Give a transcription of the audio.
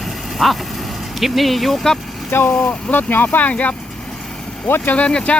เอา คลิปนี้อยู่กับเจ้ารถหยอฟางครับ โอ๊ตเจริญกระชัง